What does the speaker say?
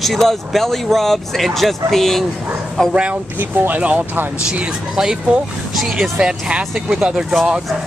She loves belly rubs and just being around people at all times. She is playful. She is fantastic with other dogs.